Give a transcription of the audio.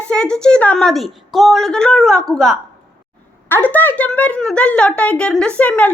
Message ചെയ്താൽ മതി, കോളുകൾ ഒഴിവാക്കുക. അടുത്ത ഐറ്റം വരുന്നത് യെല്ലോ ടൈഗറിന്റെ സെമി.